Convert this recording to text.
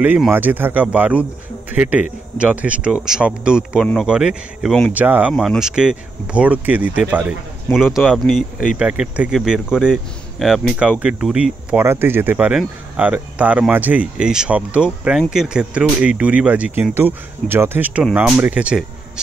মাঝে থাকা বারুদ ফেটে যথেষ্ট শব্দ উৎপন্ন করে এবং যা মানুষকে ভড়কে দিতে পারে। মূলত আপনি এই প্যাকেট থেকে বের করে আপনি কাউকে ডুরি পরাতে যেতে পারেন, আর তার মাঝেই এই শব্দ। প্র্যাঙ্কের ক্ষেত্রেও এই ডুরিবাজি কিন্তু যথেষ্ট নাম রেখেছে।